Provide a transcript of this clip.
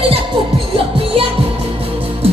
자꾸 삐약삐약.